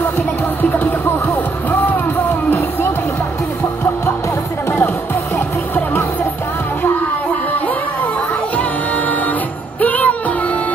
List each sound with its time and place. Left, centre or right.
0.6 s music: left
9.8 s music: left